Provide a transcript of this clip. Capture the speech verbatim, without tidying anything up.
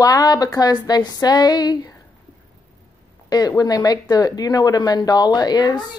Why? Because they say it when they make the, do you know what a mandala is?